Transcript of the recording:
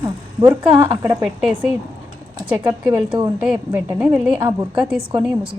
బుర్కా అక్కడ పెట్టేసి చెకప్కి వెళ్తూ ఉంటే వెంటనే వెళ్ళి ఆ బుర్కా తీసుకొని ముసుగు.